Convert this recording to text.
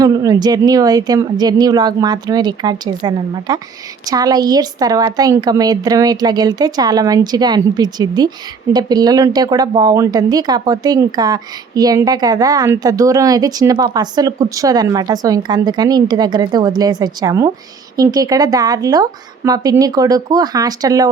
Journey అయితే journey vlog మాత్రమే record చేశాను అనమాట. చాలా ఇయర్స్ తర్వాత ఇంకా మేము ఇద్దరమే ఇట్లా వెళ్తే చాలా మంచిగా అనిపించింది. అంటే పిల్లలు ఉంటే కూడా బాగుంటుంది, కాకపోతే ఇంకా ఎండ కదా, అంత దూరం అయితే చిన్న పాప అస్సలు కూర్చోదనమాట. సో ఇంకా అందుకని ఇంటి దగ్గర అయితే వదిలేసి వచ్చాము. ఇంక ఇక్కడ దారిలో మా పిన్ని కొడుకు హాస్టల్లో.